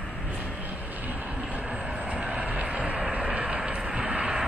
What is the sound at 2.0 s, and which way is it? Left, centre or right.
Vehicle, right.